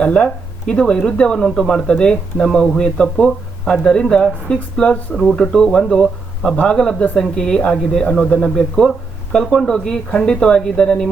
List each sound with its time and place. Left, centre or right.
0.0 s speech: centre
5.1 s speech: centre
5.4 s speech: centre